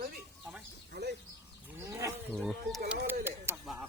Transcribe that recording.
เอาไหม เอาเลย คุกกับล้อเลยแหละ บาป